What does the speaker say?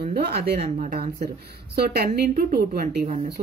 ఉందో అదేనమాట answer. So 10 into 221. So.